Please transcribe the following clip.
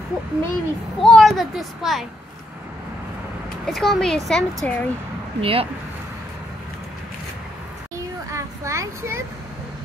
Maybe for the display. It's gonna be a cemetery. Yep. You at flagship.